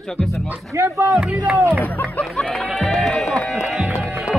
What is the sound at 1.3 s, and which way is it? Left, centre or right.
Speech, right.